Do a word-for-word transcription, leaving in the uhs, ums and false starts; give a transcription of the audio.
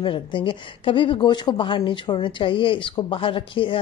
में रख देंगे। कभी भी गोश्त को बाहर नहीं छोड़ना चाहिए, इसको बाहर रखिए।